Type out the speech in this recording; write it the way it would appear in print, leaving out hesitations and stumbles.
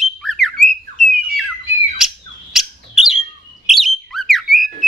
(no speech)